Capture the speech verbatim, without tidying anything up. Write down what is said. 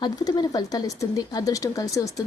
అద్భుతమైన ఫలితాలు ఇస్తుంది. అదృష్టం కలిసి వస్తుంది.